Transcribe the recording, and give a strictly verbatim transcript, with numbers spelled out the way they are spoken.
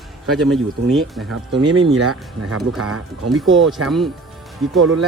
ก็จะมาอยู่ตรงนี้นะครับ ตรงนี้ไม่มีแล้วนะครับ ลูกค้าของวิโก้แชมป์วิโก้รุ่นแรก